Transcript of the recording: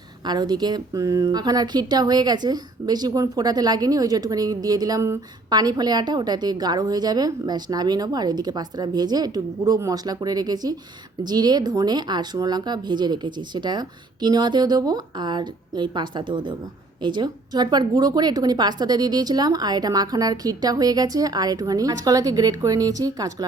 আর ওদিকে মাখানার ক্ষীরটা হয়ে গেছে, বেশিক্ষণ ফোটাতে লাগেনি, ওই যে একটুখানি দিয়ে দিলাম পানি ফলে আটা, ওটাতে গাঢ় হয়ে যাবে, ব্যাস নামিয়ে নেবো। আর এদিকে পাস্তাটা ভেজে একটু গুঁড়ো মশলা করে রেখেছি, জিরে ধনে আর শুকনো লঙ্কা ভেজে রেখেছি, সেটা কিনোয়াতেও দেবো আর এই পাস্তাতেও দেবো। এই যে ঝটপট গুঁড়ো করে একটুখানি পাস্তাতে দিয়ে দিয়েছিলাম। আর এটা মাখানার ক্ষীরটা হয়ে গেছে। আর একটুখানি কাঁচকলাতে গ্রেট করে নিয়েছি, কাঁচকলা।